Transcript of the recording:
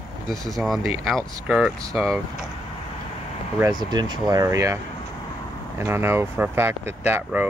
This is on the outskirts of a residential area, and I know for a fact that that road